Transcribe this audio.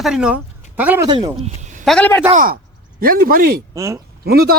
నిన్ను తగలబెడతా, నిన్ను తగలబెడతా. ఏంది పని? ముందు.